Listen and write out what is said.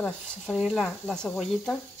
Para sofreír la cebollita.